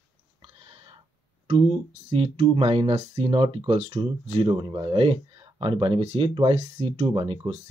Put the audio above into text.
2 C2 minus C naught equals to 0 हुने भयो है। अनि भनेपछि twice C2 भनेको।